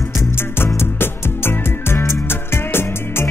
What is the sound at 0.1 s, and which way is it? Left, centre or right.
Music, left.